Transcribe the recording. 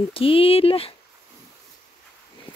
Tranquila.